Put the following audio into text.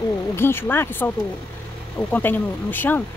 O guincho lá, que solta o container no chão.